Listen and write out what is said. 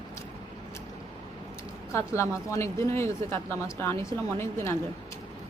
কাতলা মাছ অনেক দিন হয়ে গেছে, কাতলা মাছটা আনিছিলাম অনেক দিন আগে।